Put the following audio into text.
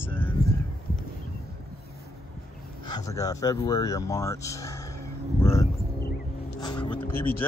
In, I forgot, February or March, but with the PBJ,